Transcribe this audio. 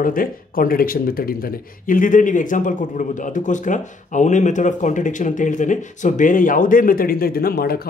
ಮಾಡೋದೇ ಕಾಂಟ್ರಡಿಕ್ಷನ್ ಮೆಥಡಿಂದಾನೆ. ಇಲ್ದಿದ್ರೆ ನೀವು ಎಕ್ಸಾಂಪಲ್ ಕೊಟ್ಬಿಡ್ಬೋದು. ಅದಕ್ಕೋಸ್ಕರ ಅವನೇ method of contradiction ಅಂತ ಹೇಳ್ತಾನೆ. ಸೊ ಬೇರೆ ಯಾವುದೇ ಮೆಥಡಿಂದ ಇದನ್ನು ಮಾಡೋಕ್ಕೆ.